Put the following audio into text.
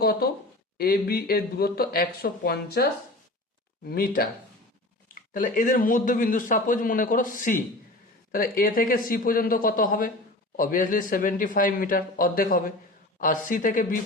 কত? A B এর দূরত্ব 150 মিটার। তাহলে এদের মধ্যবিন্দু সাপোজ মনে করো সি, তাহলে এ থেকে সি পর্যন্ত কত হবে? অবভিয়াসলি 75 মিটার, অর্ধেক হবে। আর সি থেকে বি।